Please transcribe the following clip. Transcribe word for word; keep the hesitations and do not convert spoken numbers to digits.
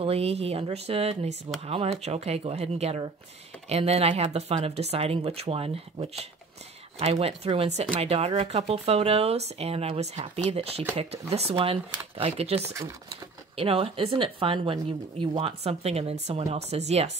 He understood, and he said, well, how much? Okay, go ahead and get her. And then I had the fun of deciding which one, which I went through and sent my daughter a couple photos, and I was happy that she picked this one. Like, it just, you know, isn't it fun when you, you want something and then someone else says, yes,